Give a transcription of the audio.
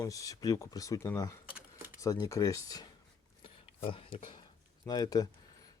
Повністю плівку присутня на задній кришці. А як знаєте,